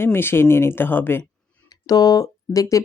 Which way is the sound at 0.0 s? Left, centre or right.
Left.